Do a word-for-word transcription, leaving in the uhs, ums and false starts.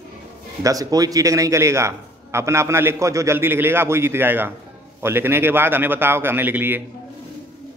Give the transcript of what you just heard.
दस, कोई चीटिंग नहीं करेगा, अपना अपना लिखो, जो जल्दी लिख लेगा वही जीत जाएगा। और लिखने के बाद हमें बताओ कि हमने लिख लिए।